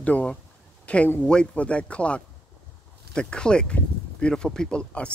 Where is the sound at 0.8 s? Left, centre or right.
Left.